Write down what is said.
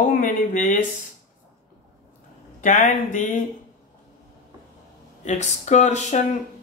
How many ways can the excursion